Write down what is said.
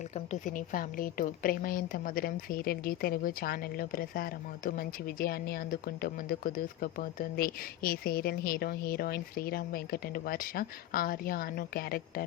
Welcome to cine family 2. Prema Entha Madhuram serial Zee Telugu ఛానల్లో ప్రసారమవుతూ మంచి విజయాన్ని అందుకుంటూ ముందుకు దూసుకుపోతుంది. ఈ serial hero heroine Sriram Venkat and Varsha Arya Anu character.